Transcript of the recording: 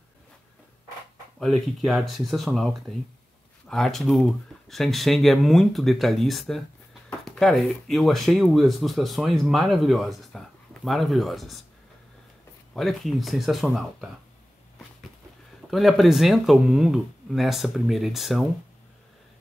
Olha aqui que arte sensacional que tem. A arte do Shang Sheng é muito detalhista. Cara, eu achei as ilustrações maravilhosas, tá? Maravilhosas. Olha que sensacional, tá? Então ele apresenta o mundo nessa primeira edição.